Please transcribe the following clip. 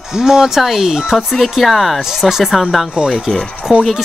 もうちょい、突撃ラッシュ。そして三段攻撃。攻撃。